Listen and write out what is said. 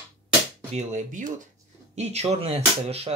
Белые бьют, и черные совершают.